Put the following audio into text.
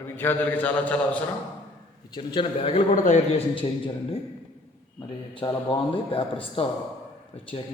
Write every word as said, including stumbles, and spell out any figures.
విద్యార్థులకి చాలా చాలా అవసరం. ఈ చిన్న చిన్న బ్యాగులు కూడా తయారు చేసి చేయించారండి. మరి చాలా బాగుంది పేపర్స్తో ప్రత్యేకంగా.